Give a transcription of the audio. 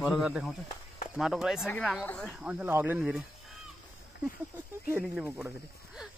घर गएर देखाउँछु। माटो गराइसक्यौँ हाम्रो। अन्त हग्ले नि फेरि के निक्ल्यो मुखबाट फेरि।